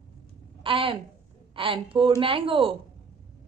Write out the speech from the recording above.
M. M for mango.